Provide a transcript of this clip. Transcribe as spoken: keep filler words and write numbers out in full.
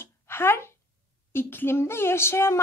Her iklimde yaşayamaz.